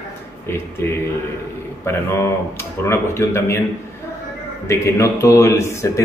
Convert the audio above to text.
Para no, por una cuestión también de que no todo el